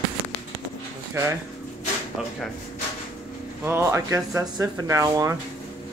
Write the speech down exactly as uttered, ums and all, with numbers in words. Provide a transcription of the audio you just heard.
Okay? Okay. Well, I guess that's it for now on.